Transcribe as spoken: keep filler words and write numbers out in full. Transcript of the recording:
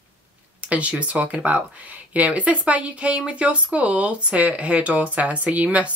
And she was talking about, you know, is this where you came with your school, to her daughter? So you must